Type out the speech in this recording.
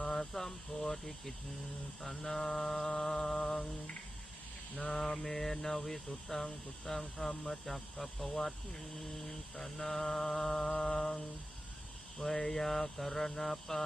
Sammāsambodhikittanaṃ. Nāmena visuddhaṃ suttaṃ dhammacakkappavattanaṃ, veyyākaraṇapāṭhaṃ